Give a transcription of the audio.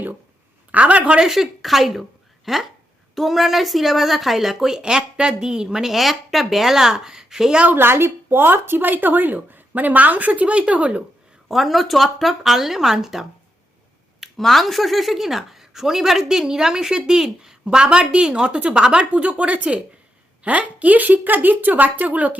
আবার ঘরে এসে খাইলো। হ্যাঁ, তোমরা নয় সিরা ভাজা খাইলা, কই একটা দিন মানে একটা বেলা সেইয়াও লালি পপ চিবাইতে হইলো, মানে মাংস চিবাইতে হলো। অন্য চপ টপ আনলে মানতাম, মাংস শেষে কি না শনিবারের দিন, নিরামিষের দিন, বাবার দিন, অথচ বাবার পুজো করেছে। হ্যাঁ, কি শিক্ষা দিচ্ছ বাচ্চাগুলোকে?